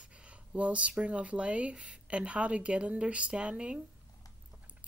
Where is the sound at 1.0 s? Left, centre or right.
Right.